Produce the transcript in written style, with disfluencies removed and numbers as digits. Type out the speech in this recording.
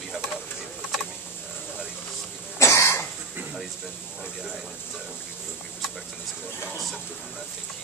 We have a lot of faith with Timmy. Huddy's been a guy that we respect in this clubhouse, and I think he